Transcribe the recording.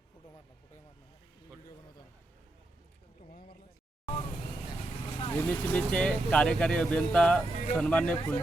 MSEBचे कार्यकारी अभियंता सन्मान्य फुल.